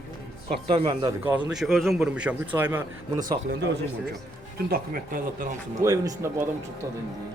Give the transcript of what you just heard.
Kartlar məndədir. Qazındı ki, özüm vurmuşam. 3 ay mən bunu saxlayanda özüm vurmuşam. Bütün dokumentlər, zaten hamısı məndə. Bu evin üstündə bu adam tutdadır indi.